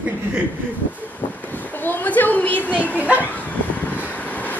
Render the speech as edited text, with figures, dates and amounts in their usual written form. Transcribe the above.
वो मुझे उम्मीद नहीं थी ना।